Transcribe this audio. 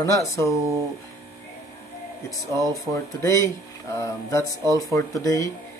Na, so it's all for today. That's all for today.